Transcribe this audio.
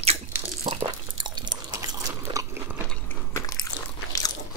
(no speech)